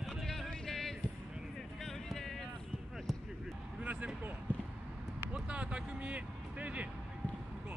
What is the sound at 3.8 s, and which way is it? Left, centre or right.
Vehicle, right.